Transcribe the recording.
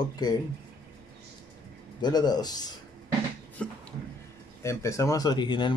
Ok. Duelo 2. Empezamos originalmente.